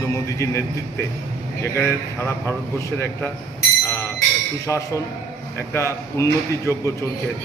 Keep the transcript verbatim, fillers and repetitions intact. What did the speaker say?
মোদিজির নেতৃত্বে যেখানে সারা ভারতবর্ষের একটা আহ, সুশাসন, একটা উন্নতিযোগ্য চলছে।